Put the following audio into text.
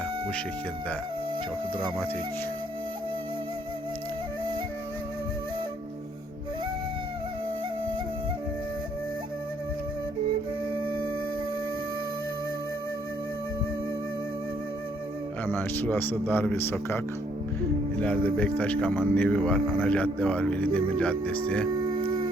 Bu şekilde. Çok dramatik. Hemen şurası dar bir sokak. İleride Bektaş Kaman'ın evi var. Ana cadde var. Veli Demir Caddesi.